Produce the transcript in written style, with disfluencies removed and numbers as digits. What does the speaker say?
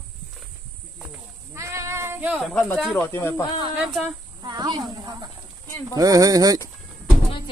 Themkhat ma chi ro ti mai pa. Hey, hey, hey.